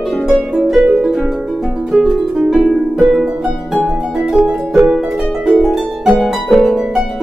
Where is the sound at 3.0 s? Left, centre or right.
Centre.